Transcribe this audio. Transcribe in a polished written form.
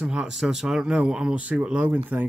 Some hot stuff, so I don't know. I'm going to see what Logan thinks.